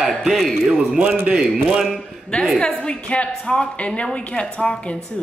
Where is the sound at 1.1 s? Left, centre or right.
Right.